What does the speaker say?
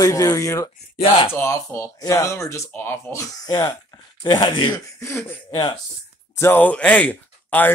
Do. You, yeah. That's awful. Some of them are just awful. Yeah. Yeah, dude. Yeah. So, hey, I